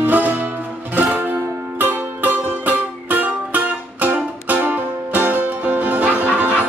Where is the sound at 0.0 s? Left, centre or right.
Right.